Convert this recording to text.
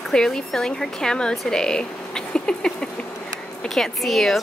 Clearly feeling her camo today. I can't see you.